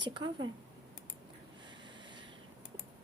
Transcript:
Цікаве.